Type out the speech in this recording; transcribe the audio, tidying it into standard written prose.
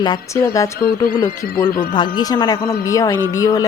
লাগছিল গাছ কৌটোগুলো, কি বলবো। ভাগ্যিস আমার এখনো বিয়ে হয়নি, বিয়ে হলে।